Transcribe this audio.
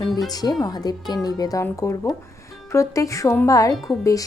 বিছিয়ে মহাদেবকে নিবেদন করব। প্রত্যেক সোমবার খুব বেশি।